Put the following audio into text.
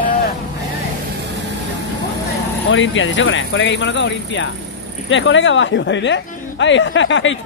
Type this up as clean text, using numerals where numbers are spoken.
オリンピアでしょ、これ。これが今のがオリンピア。で、これがワイワイね。はいはいはい。